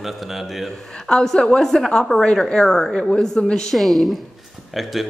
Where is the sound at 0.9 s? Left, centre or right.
Centre.